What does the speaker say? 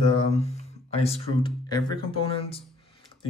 I screwed every component.